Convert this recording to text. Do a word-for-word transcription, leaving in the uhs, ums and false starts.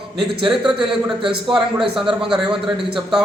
నీకు చరిత్ర తెలియకుండా తెలుసుకోవాలని కూడా ఈ సందర్భంగా రేవంత్ రెడ్డికి చెప్తా.